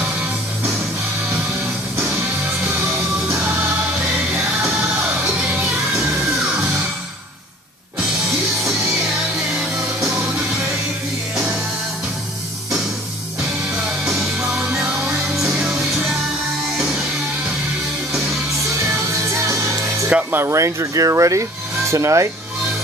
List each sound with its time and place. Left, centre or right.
5.2 s music: centre
8.3 s music: centre
14.8 s music: centre
19.3 s music: right
20.1 s music: centre
20.3 s speech: right